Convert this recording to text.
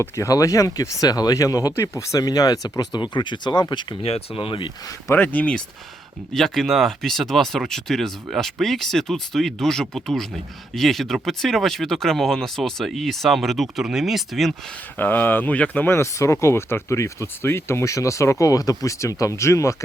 Галогенки, все галогенного типу, все міняється, просто викручуються лампочки, міняються на нові. Передній міст, як і на 5244 з HPX, тут стоїть дуже потужний. Є гідропідсилювач від окремого насоса, і сам редукторний міст, він, ну, як на мене, з 40-х тракторів тут стоїть, тому що на 40-х, допустим, там Джинмах,